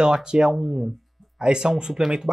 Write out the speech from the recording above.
Então aqui esse é um suplemento.